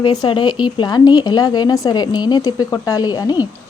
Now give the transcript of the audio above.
వేశాడే, ఈ ప్లాన్ని ఎలాగైనా సరే నేనే తిప్పికొట్టాలి అని.